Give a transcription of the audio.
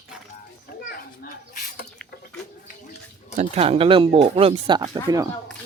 ด้านข้างก็เริ่มโบกเริ่มสาบแล้วพี่น้อง